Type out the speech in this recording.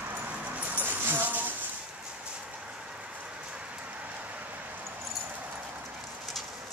No.